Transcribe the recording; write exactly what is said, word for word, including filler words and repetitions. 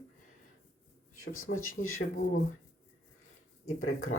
Щоб смачніше було, і прикрасити.